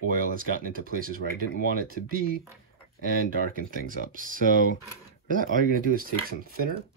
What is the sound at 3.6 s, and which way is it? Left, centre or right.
Speech, right.